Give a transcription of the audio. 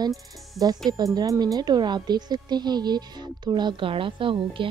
10 से 15 मिनट और आप देख सकते हैं ये थोड़ा गाढ़ा सा हो गया।